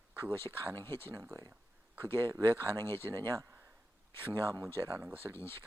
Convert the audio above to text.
그것이 가능해지는 거예요. 그게 왜 가능해지느냐? 중요한 문제라는 것을 인식.